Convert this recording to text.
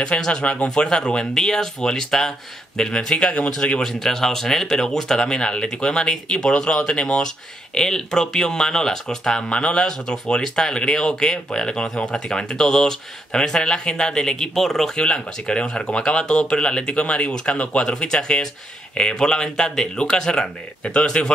Defensa suena con fuerza Rubén Díaz, futbolista del Benfica, que muchos equipos interesados en él, pero gusta también al Atlético de Madrid. Y por otro lado tenemos el propio Manolas, Costa Manolas, otro futbolista, el griego, que pues ya le conocemos prácticamente todos. También está en la agenda del equipo rojiblanco, así que veremos a ver cómo acaba todo, pero el Atlético de Madrid buscando cuatro fichajes por la venta de Lucas Hernández. De todo esto.